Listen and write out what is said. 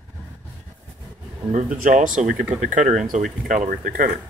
Remove the jaw so we can put the cutter in so we can calibrate the cutter.